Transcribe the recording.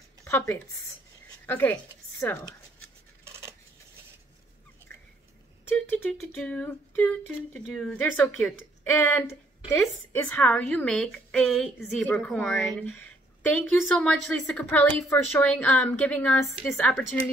Puppets. Okay, so. Do, do, do, do, do, do, do, do, do. They're so cute. And this is how you make a Zebracorn. Thank you so much, Lisa Caprelli, for showing, giving us this opportunity.